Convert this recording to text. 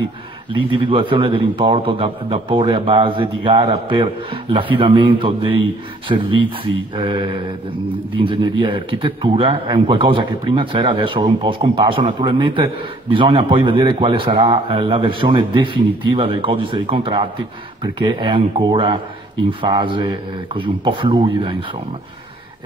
L'individuazione dell'importo da porre a base di gara per l'affidamento dei servizi di ingegneria e architettura. È un qualcosa che prima c'era, adesso è un po' scomparso. Naturalmente bisogna poi vedere quale sarà la versione definitiva del codice dei contratti, perché è ancora in fase così un po' fluida, insomma.